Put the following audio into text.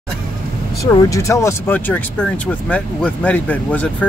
Sir, would you tell us about your experience with MediBid? Was it